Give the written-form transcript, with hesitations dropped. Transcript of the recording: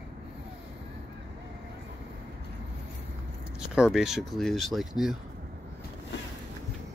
This car basically is like new.